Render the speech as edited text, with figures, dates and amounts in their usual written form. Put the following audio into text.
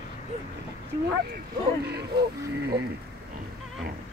Do you want?